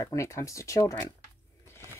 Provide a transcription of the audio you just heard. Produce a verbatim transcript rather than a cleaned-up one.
When it comes to children.